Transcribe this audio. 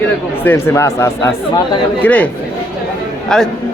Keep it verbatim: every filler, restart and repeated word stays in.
Same same, আস আস আস। কিরে, আরে।